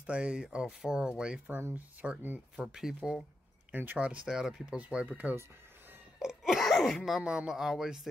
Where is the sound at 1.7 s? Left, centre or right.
Right.